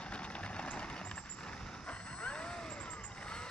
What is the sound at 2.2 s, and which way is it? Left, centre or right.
Vehicle, left.